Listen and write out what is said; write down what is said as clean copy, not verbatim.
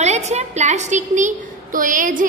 મળે છે પ્લાસ્ટિકની, તો એ જે